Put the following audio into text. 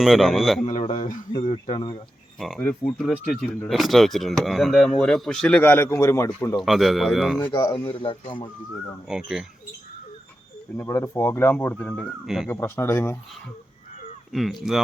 മെയ്ഡാണല്ലേ? ഇന്നലെ ഇവിടെ ഇത് ഇട്ടാണ്. ഒരു ഫുട്ട് റെസ്റ്റ് വെച്ചിട്ടുണ്ട് ഇവിടെ. എക്സ്ട്രാ വെച്ചിട്ടുണ്ട്. ഇതെന്താ, നമ്മൾ ഓരോ പുഷില് കാലൊക്കെ ഒരു മടുപ്പുണ്ടാവും. അതെ അതെ അതെ അതിനൊന്ന് ഒന്ന് റിലാക്സ് ആവാൻ വേണ്ടി ചെയ്തതാണ്. പിന്നെ ഇവിടെ ഒരു ഫോഗ് ലാമ്പ് കൊടുത്തിട്ടുണ്ട്. ഇതൊക്കെ പ്രശ്നം ടൈം. ഇത്.